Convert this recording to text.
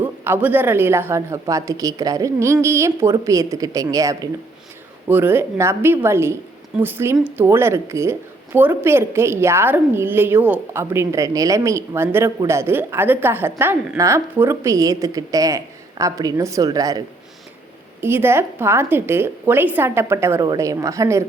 அபூதர் ரலியல்லாஹு அன்ஹு பார்த்து கேட்குறாரு, நீங்கள் ஏன் பொறுப்பு ஏற்றுக்கிட்டீங்க அப்படின்னு. ஒரு நபி வழி முஸ்லீம் தோழருக்கு பொறுப்பேற்க யாரும் இல்லையோ அப்படின்ற நிலைமை வந்துடக்கூடாது, அதுக்காகத்தான் நான் பொறுப்பு ஏற்றுக்கிட்டேன் அப்படின்னு சொல்கிறாரு. இதை பார்த்துட்டு கொலை சாட்டப்பட்டவருடைய மகன்.